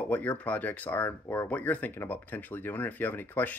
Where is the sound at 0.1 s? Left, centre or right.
Left.